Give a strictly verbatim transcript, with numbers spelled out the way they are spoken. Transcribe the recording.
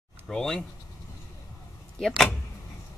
Rolling? Yep.